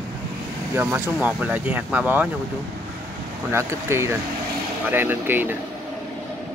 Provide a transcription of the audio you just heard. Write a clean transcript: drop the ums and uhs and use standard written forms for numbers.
Giờ mã số 1 là dây hạt ma bó nha cô chú. Con đã kích kỳ rồi và đang lên kỳ nè.